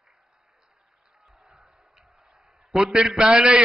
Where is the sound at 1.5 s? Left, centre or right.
Centre.